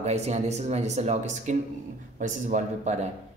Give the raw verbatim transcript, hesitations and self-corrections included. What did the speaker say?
Guys यहाँ देख सकते हैं जैसे lock screen versus wallpaper है।